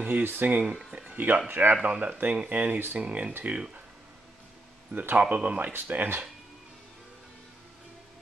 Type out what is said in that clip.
He's singing, he got jabbed on that thing, and he's singing into the top of a mic stand.